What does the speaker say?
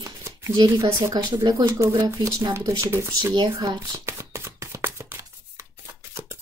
Dzieli Was jakaś odległość geograficzna, aby do siebie przyjechać.